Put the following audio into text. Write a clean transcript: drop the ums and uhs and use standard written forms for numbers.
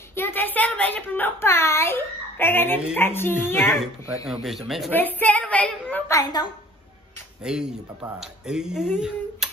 E o terceiro beijo é pro meu pai. Pega a minha pitadinha. O papai tem um beijo também, foi? O terceiro beijo pro meu pai, então. Beijo, papai. Ei.